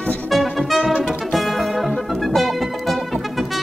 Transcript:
(no speech)